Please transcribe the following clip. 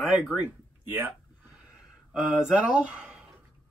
I agree. Yeah. Is that all?